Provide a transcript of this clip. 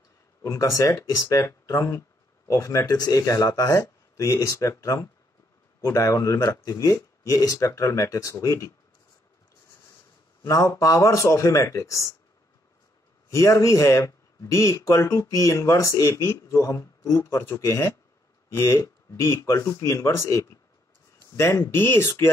उनका set spectrum of matrix A कहलाता है। तो ये स्पेक्ट्रम को डायगोनल में रखते हुए ये स्पेक्ट्रल मैट्रिक्स हो गई D. Now powers of a matrix, here we have D equal to P inverse AP, जो हम प्रूव कर चुके हैं, ये D equal to P inverse AP। Then D square।